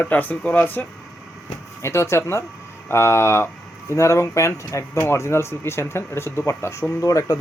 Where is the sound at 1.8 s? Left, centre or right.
Left.